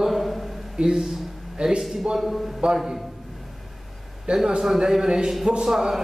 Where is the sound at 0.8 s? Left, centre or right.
Right.